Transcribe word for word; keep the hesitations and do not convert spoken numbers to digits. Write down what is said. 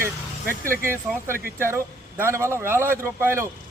వ్యక్తులకి, సంస్థలకి ఇచ్చారు. దానివల్ల వేలాది రూపాయలు.